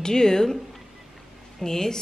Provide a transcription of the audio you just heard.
Do is